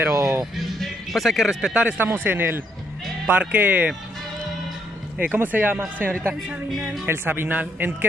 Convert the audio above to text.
Pero pues hay que respetar, estamos en el parque, ¿cómo se llama, señorita? El Sabinal. El Sabinal. ¿En qué